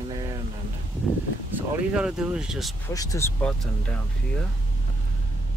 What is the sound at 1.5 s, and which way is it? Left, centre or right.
Speech, centre.